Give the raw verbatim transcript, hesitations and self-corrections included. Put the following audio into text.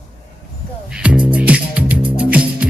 Go.